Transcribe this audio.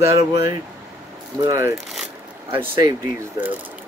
That away. When I saved these though.